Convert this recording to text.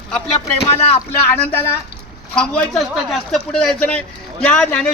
आपल्या प्रेमाला, आपल्या आनंदाला थांबवायचं असतं, जास्त पुढे जायचं नाही. या.